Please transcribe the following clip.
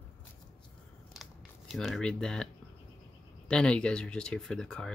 If you want to read that. I know you guys are just here for the cards.